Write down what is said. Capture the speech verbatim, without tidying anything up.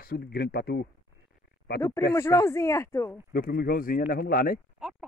Açude grande pra tu. Pra tu Do primo pescar. Joãozinho, Arthur. Do primo Joãozinho, né? Vamos lá, né?